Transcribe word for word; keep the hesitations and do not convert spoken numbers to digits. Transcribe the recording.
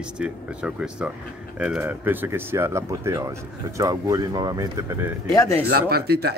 Perciò questo è il, penso che sia l'apoteosi. Perciò auguri nuovamente per il... E adesso la partita.